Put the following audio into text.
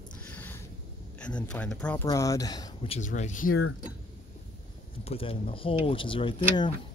And then find the prop rod, which is right here, and put that in the hole, which is right there.